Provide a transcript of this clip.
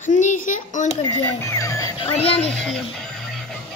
हमने इसे ऑन कर दिया है और यहाँ देखिए।